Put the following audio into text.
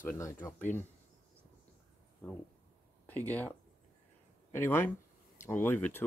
When they drop in, little pig out. Anyway, I'll leave it to